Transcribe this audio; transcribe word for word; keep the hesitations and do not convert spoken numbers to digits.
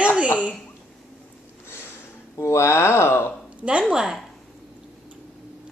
Really? Wow. Then what?